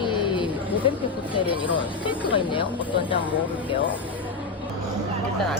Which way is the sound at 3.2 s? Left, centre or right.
Centre.